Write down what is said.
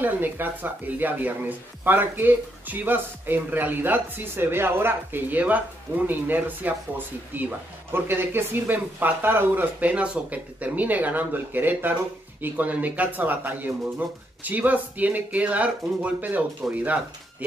Al Necaxa el día viernes para que Chivas en realidad sí se ve ahora que lleva una inercia positiva. Porque de qué sirve empatar a duras penas o que te termine ganando el Querétaro y con el Necaxa batallemos, ¿no? Chivas tiene que dar un golpe de autoridad.